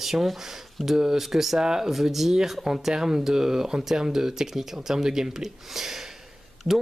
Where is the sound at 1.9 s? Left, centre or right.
Centre.